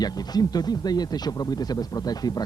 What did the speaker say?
Як і всім, тобі здається, що пробитися без протекції.